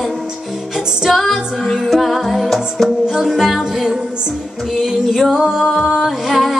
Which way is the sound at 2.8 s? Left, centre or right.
Centre.